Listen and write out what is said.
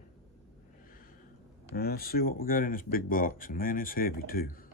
Let's see what we got in this big box. And man, it's heavy too.